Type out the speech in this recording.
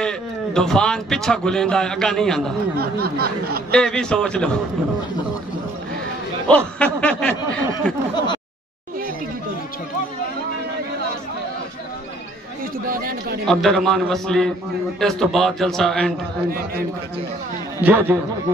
طوفان پچھاں گھلیندا ہے، اگاں نہیں آندا۔ ایہہ وی سوچ لو۔ عبدالرحمن وصلی، اس توں بعد جلسہ اینڈ۔ جی، جی۔